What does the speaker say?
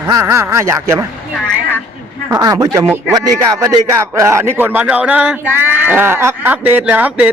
ห้าอยากใช่ไหม ใช่ค่ะ เบอร์จมูกสวัสดีครับสวัสดีครับนี่คนบ้านเรานะ จ้า อัปเดตแล้วอัปเดต